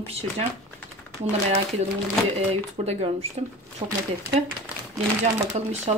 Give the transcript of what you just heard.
Pişireceğim. Bunu da merak ediyordum. Bunu bir YouTuber'da görmüştüm. Çok met etti. Deneyeceğim bakalım inşallah.